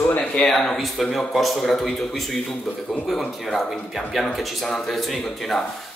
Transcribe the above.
Che hanno visto il mio corso gratuito qui su YouTube, che comunque continuerà, quindi pian piano che ci saranno altre lezioni continuerà.